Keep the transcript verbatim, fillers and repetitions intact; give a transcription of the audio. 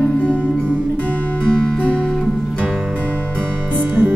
(no speech)